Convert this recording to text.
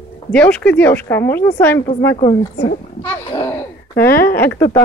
Девушка, девушка, а можно с вами познакомиться? А кто